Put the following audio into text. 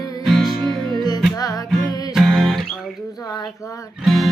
Gülle takmış al dudaklar.